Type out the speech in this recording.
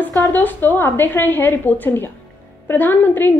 नमस्कार दोस्तों, आप देख रहे हैं रिपोर्ट्स इंडिया। प्रधानमंत्री।